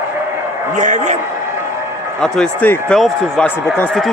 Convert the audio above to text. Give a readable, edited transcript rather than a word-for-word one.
Nie wiem. A to jest tych, peowców właśnie, bo konstytucja.